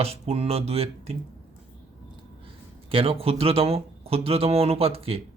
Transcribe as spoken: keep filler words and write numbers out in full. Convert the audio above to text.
পূর্ণ দুয়ের তিন। কেন? ক্ষুদ্রতম ক্ষুদ্রতম অনুপাতকে।